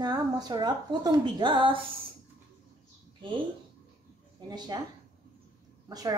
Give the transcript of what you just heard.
Na masarap putong bigas. Okay. Yan na siya. Masarap.